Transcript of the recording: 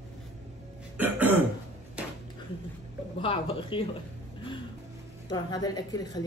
Wow، أخيرا. طبعا هذا الأكل يخلي.